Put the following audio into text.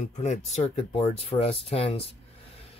Printed circuit boards for S10s.